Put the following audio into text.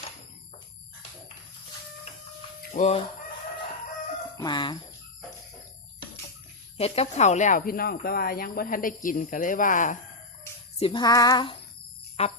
โอ้ย หมา เฮ็ดกับข้าวแล้วพี่น้อง แต่ว่ายังบ่ทันได้กิน ก็เลยว่าสิพาอัป